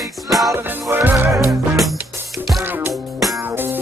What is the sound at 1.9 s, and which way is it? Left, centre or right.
Music, right.